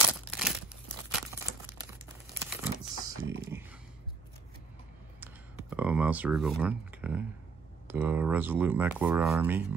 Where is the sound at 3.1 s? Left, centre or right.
Right.